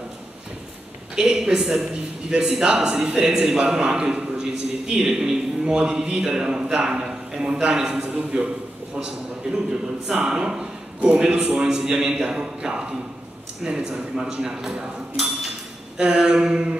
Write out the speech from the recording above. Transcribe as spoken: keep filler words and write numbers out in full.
E questa diversità, queste differenze riguardano anche le tipologie insediative, quindi i modi di vita della montagna. È montagna senza dubbio, o forse con qualche dubbio, Bolzano, come lo sono insediamenti arroccati nelle zone più marginali delle Alpi. Um,